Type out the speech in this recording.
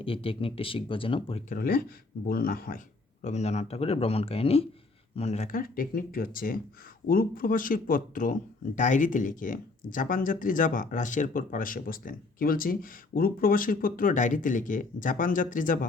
এই টেকনিকটি শিখবো যেন পরীক্ষার হলে ভুল না হয়। রবীন্দ্রনাথ ঠাকুরের ভ্রমণ কাহিনী মনে রাখার টেকনিকটি হচ্ছে, উরুপ্রবাসীর পত্র ডায়েরিতে লিখে জাপান যাত্রী যাবা রাশিয়ার পর পারস্যে বসলেন। কি বলছি? উরুপ্রবাসীর পত্র ডায়েরিতে লিখে জাপান যাত্রী যাবা।